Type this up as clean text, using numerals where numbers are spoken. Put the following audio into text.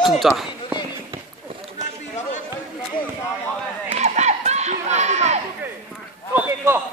Battuta.